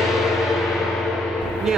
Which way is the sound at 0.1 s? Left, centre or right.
Centre.